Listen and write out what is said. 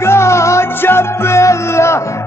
Caccia bella.